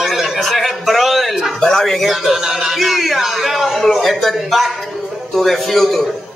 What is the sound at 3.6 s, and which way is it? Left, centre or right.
A man's voice, centre.